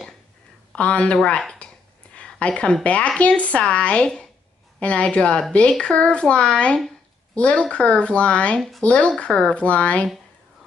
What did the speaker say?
On the right. I come back inside and I draw a big curved line, little curved line, little curved line,